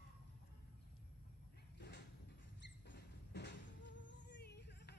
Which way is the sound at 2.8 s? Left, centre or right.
Left.